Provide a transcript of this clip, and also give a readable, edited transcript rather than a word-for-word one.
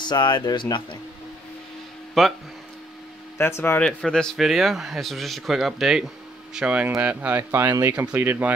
Side, there's nothing. But that's about it for this video. This was just a quick update showing that I finally completed my